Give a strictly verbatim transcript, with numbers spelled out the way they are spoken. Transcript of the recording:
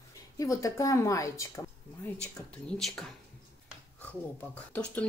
И вот такая маечка. Маечка, туничка, хлопок. То, что